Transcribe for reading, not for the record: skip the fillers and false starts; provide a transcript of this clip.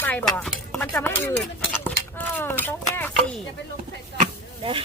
ไปบอกมันจะไม่อืด เออต้องแยกสิ จะไปลงใส่กล่อง